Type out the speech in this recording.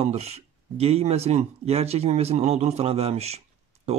G ivmesinin, yer çekim ivmesinin 10 olduğunu sana vermiş.